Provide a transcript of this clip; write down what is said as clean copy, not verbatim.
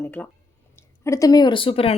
பண்ணிக்கலாம். அடுத்துமே ஒரு சூப்பரான.